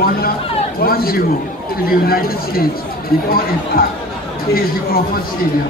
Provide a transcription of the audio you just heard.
1-0 to the United States before a packed Casey Crawford Stadium.